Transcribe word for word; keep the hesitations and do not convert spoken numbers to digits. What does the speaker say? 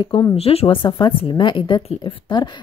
لكم جوج وصفات لمائدة الإفطار.